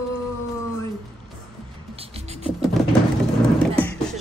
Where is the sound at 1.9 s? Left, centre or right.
Right.